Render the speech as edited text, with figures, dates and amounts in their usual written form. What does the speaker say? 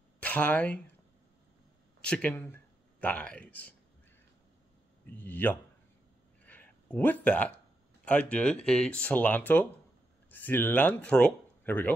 Thai chicken thighs. Yum. With that, I did a cilantro, there we go.